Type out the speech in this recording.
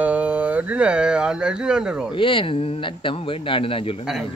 என்ன ரோல்? ஏன் நட்டம் வேண்டான்னு நான் சொல்றேன்.